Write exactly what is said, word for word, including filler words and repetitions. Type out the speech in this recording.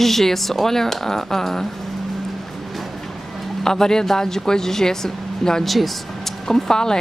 Gesso, olha a, a, a variedade de coisas de gesso, não, gesso. Como fala?